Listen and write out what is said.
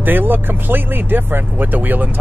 They look completely different with the wheel and